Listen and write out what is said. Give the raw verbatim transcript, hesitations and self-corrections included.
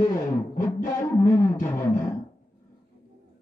ጉዳዩ ምን እንደሆነ።